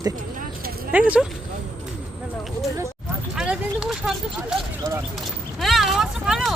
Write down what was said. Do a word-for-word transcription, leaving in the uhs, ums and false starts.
দেখেছো? আগের দিন তো পুরো শান্ত ছিল। হ্যাঁ, আওয়াজটা ভালো।